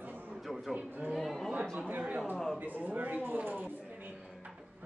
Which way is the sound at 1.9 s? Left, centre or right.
Right.